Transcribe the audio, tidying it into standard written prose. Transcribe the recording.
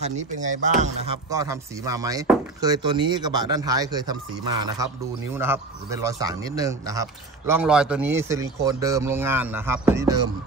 คันนี้เป็นไงบ้างนะครับ ก็ทำสีมาไหมเคยตัวนี้กระบะด้านท้ายเคยทำสีมานะครับ ดูนิ้วนะครับเป็นรอยสักนิดนึงนะครับร่องรอยตัวนี้ซิลิโคนเดิมโรงงานนะครับ ตัวนี้เดิม